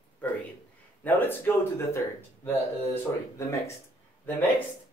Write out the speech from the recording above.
Very good. Now let's go to the third, the mixed. The mixed.